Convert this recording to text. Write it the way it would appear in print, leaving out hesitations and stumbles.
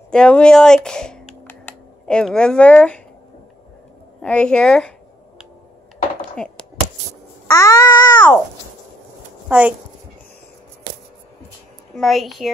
There'll be like a river right here. Ow! Like right here.